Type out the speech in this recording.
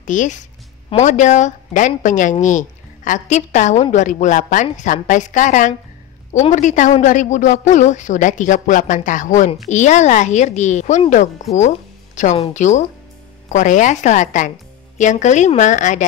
Artis, model, dan penyanyi. Aktif tahun 2008 sampai sekarang. Umur di tahun 2020 sudah 38 tahun. Ia lahir di Heungdeok-gu, Cheongju, Korea Selatan. Yang kelima ada